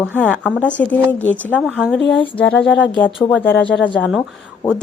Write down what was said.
হ্যাঁ, আমরা সেদিনে গিয়েছিলাম হাংরি আইস। যারা যারা গেছো বা যারা যারা জানো, ওদের।